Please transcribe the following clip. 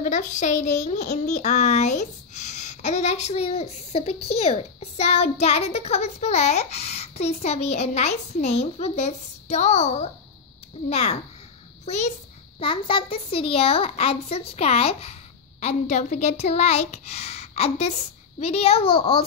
Bit of shading in the eyes, and it actually looks super cute. So down in the comments below, please tell me a nice name for this doll. Now, please thumbs up this video and subscribe, and don't forget to like. And this video will also